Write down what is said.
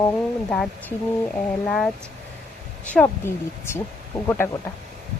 দারচিনি, এলাচ সব দিয়ে দিচ্ছি গোটা গোটা।